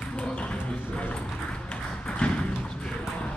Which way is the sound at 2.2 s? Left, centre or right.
Left.